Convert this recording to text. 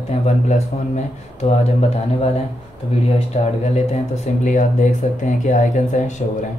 हैं one plus phone में, तो आज हम बताने वाले हैं। तो वीडियो स्टार्ट कर लेते हैं। तो सिंपली आप देख सकते हैं कि आइकन्स हैं शो हो रहे हैं।